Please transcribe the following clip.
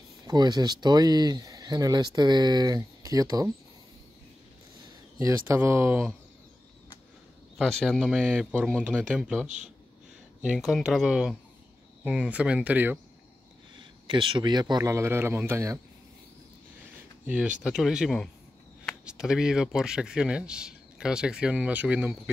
Pues estoy en el este de Kioto y he estado paseándome por un montón de templos y he encontrado un cementerio que subía por la ladera de la montaña y está chulísimo. Está dividido por secciones, cada sección va subiendo un poquito.